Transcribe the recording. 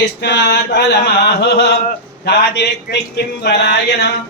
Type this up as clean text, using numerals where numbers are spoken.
విష్ణార్పలమాహుః కాతిరిక్తిః కిం పరాయణం.